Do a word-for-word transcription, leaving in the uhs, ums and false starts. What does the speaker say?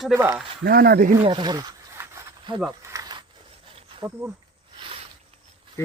দেবা। না না, দেখিনি এত বড়। হ্যাঁ বাপ, কত বড়।